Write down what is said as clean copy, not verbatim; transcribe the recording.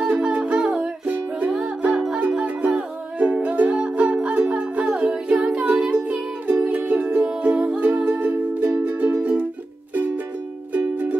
Roar, roar, you're gonna hear me roar.